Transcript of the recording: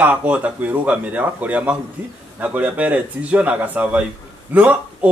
Akũhota kwĩrũgamĩrĩra kũrĩa mahuti na kũrĩa pellets icio na aga survive no.